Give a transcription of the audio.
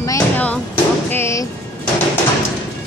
Mayo. Okay.